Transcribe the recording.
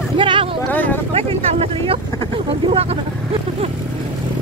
Mira ako. May kwintang na Leo. Magduwa ka na.